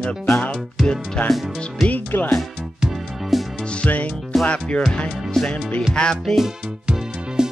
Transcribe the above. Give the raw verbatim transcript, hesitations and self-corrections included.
About good times, be glad. Sing, clap your hands, and be happy.